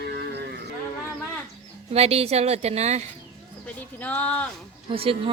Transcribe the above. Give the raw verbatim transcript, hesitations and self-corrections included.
มามามา สวัสดีชาวรถจ้ะนะ สวัสดีพี่น้อง รู้สึก